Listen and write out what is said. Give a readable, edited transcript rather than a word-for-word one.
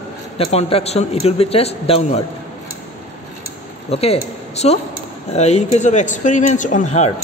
The contraction, it will be traced downward. Okay, so in case of experiments on heart.